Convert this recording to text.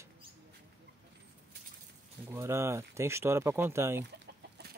Agora tem história pra contar, hein?